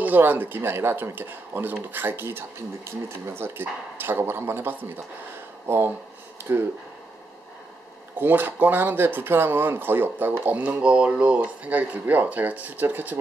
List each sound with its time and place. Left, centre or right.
0.0 s speech: right
8.2 s speech: right